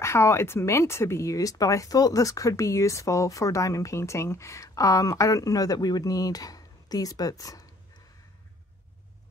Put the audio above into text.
how it's meant to be used, but I thought this could be useful for diamond painting. I don't know that we would need these bits.